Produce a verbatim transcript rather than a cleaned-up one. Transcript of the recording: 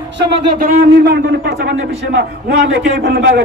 समग्र धरान निर्माण गर्नुपर्छ भन्ने विषयमा उहाँले केही बोल्नु भएको।